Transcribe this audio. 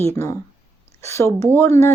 Соборна.